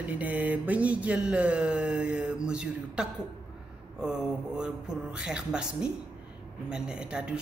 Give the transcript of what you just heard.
Li ne ba ñuy jël mesure yu takku pour xeex mbas mi, lu mel ne état.